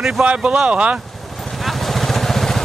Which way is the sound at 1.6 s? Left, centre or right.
Centre.